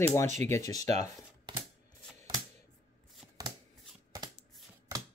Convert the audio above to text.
They want you to get your stuff.